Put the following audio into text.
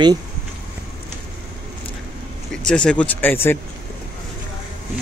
पीछे से कुछ ऐसे।